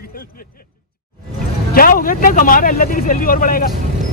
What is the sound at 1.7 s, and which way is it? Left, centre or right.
Speech, left.